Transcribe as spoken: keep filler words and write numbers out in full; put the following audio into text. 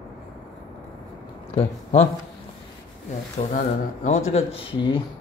对，啊，走它的，然后这个棋。